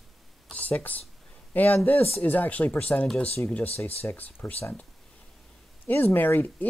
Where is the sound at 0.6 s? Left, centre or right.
Left.